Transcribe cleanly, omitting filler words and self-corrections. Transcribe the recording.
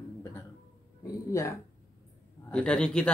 Benar. Iya. Ya, dari kita.